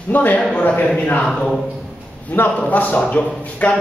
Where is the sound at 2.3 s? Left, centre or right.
Left.